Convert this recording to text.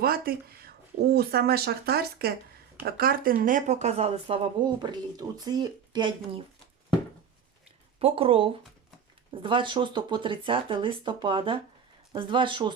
У саме Шахтарське карти не показали, слава Богу, приліт у ці 5 днів. Покров з 26 по 30 листопада, з 26.